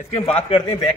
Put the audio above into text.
इसके हम बात करते हैं बैक।